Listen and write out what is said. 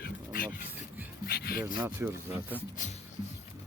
Normal pisliklerini atıyoruz zaten.